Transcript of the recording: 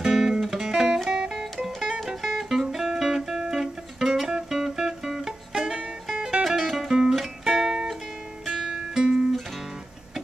(no speech)